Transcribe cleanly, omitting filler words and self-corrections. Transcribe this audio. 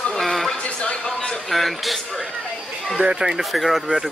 And they're trying to figure out where to